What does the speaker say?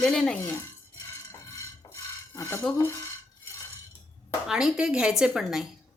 नाही आहे. आता बघू. आणि ते घ्यायचे पण नाही.